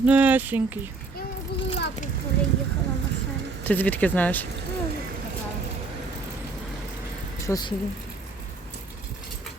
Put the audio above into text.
Біднесенький. Я йому були лапу переїхала машина. Ти звідки знаєш? Ну, Віка казала. Що собі?